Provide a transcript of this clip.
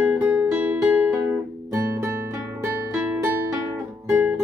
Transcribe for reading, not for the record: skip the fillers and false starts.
(no speech)